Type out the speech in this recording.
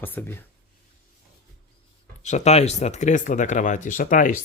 По собі. Шатаешься от кресла до кровати, шатаешься.